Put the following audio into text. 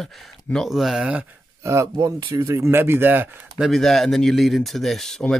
Not there. 1, 2, 3, maybe there, and then you lead into this, or maybe.